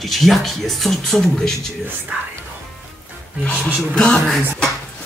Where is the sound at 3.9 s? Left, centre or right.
Centre.